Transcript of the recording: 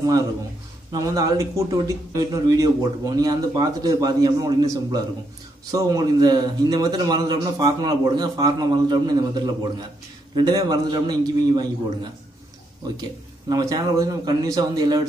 மாதிரி இருக்கும். நம்ம வந்து ஆல்ரெடி கூட்டு வட்டி ஒரு வீடியோ போட்டுருப்போம். நீங்கள் அந்த பார்த்துட்டு பார்த்தீங்க அப்படின்னா உங்களுக்கு இன்னும் சிம்பிளாக இருக்கும். ஸோ உங்களுக்கு இந்த மெத்தடில் மறந்துட்டோம்னா ஃபார்முலா போடுங்க, ஃபார்முலா மறந்துட்டோம்னா இந்த மெத்தடில் போடுங்க, ரெண்டுமே மறந்துட்டோம்னா இங்கே இங்கே வாங்கி போடுங்க. ஓகே, நம்ம சேனலை பற்றி நம்ம கண்டினியூஸாக வந்து எல்லா.